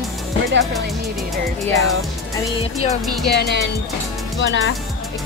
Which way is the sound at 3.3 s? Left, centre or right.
Left.